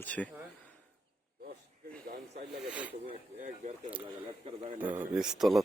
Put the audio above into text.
তো বীজতলা।